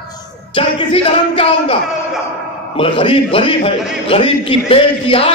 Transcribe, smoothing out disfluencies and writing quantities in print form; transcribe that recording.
चाहे किसी धर्म का होगा, मगर गरीब गरीब है। गरीब की पेट की आग।